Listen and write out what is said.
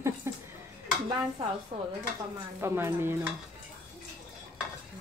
บ้านสาวโสดก็จะประมาณ ประมาณนี้เนาะ